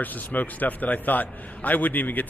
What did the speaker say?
To smoke stuff that I thought I wouldn't even get.